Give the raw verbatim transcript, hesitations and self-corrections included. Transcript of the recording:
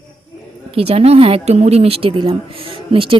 কি জানো, হ্যাঁ, একটু মুড়ি মিষ্টি দিলাম। মিষ্টি।